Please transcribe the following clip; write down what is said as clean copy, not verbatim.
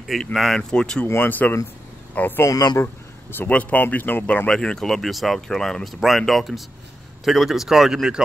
894217, our phone number. It's a West Palm Beach number, but I'm right here in Columbia, South Carolina. Mr. Brian Dawkins, take a look at this car. Give me a call.